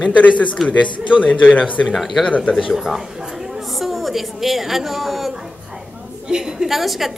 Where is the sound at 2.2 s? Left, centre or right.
Left.